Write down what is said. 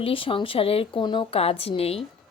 সংসারের কোনো কাজ নেই।